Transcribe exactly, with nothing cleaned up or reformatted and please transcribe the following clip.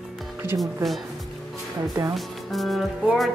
Could you move the light down? Uh, four.